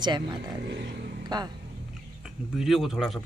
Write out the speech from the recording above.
जय माता दी। का वीडियो को थोड़ा सा।